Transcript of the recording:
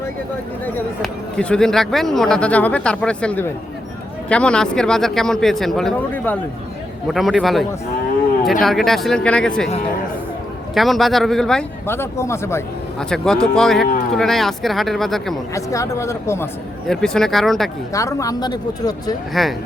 কিছুদিন রাখবেন, মোটা তাজা হবে, তারপরে সেল দিবেন। কেমন আজকের বাজার কেমন পেয়েছেন বলেন? মোটামুটি ভালোই। যে টার্গেটে আসছিলেন কেনা গেছে? কেমন বাজার রবিকুল ভাই? বাজার কম আছে ভাই। আচ্ছা, গত কয়েক হাট তুলনায় আজকের হাটের বাজার কেমন? আজকে হাটে বাজার কম আছে। এর পিছনে কারণটা কি? কারণ আমদানি প্রচুর হচ্ছে। হ্যাঁ।